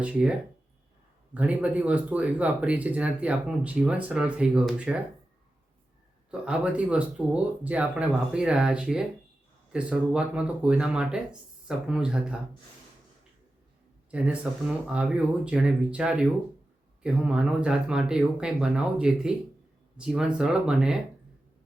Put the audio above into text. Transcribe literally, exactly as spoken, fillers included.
છીએ, ઘણી બધી વસ્તુઓ એવી વાપરીએ છીએ જેનાથી આપણું જીવન સરળ થઈ ગયું છે. તો આ બધી વસ્તુઓ જે આપણે વાપરી રહ્યા છીએ તે શરૂઆતમાં તો કોઈના માટે સપનું જ હતા. જેને સપનું આવ્યું, જેણે વિચાર્યું કે હું માનવજાત માટે એવું કંઈ બનાવું જેથી જીવન સરળ બને.